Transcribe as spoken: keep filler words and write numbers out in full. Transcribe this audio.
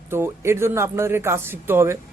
তো এর জন্য আপনাদেরকে কাজ শিখতে হবে।